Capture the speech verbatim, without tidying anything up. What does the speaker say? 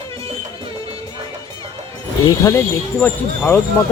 এখানে দেখতে পাচ্ছি ভারত মাতা।